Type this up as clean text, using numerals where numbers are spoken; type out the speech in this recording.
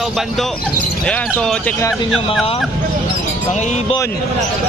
Obando. Ayan, so check natin yung mga ibon.